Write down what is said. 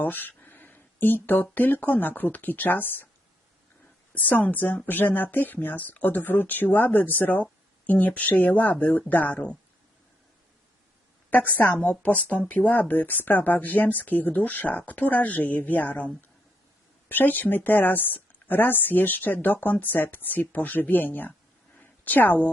Grosz i to tylko na krótki czas? Sądzę, że natychmiast odwróciłaby wzrok i nie przyjęłaby daru. Tak samo postąpiłaby w sprawach ziemskich dusza, która żyje wiarą. Przejdźmy teraz raz jeszcze do koncepcji pożywienia. Ciało.